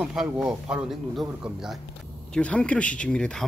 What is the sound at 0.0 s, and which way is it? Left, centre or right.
A man's voice, centre.